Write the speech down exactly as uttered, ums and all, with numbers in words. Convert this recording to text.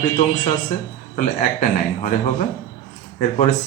অংশ আছে, তাহলে একটা নাইন হরে হবে। এরপরে।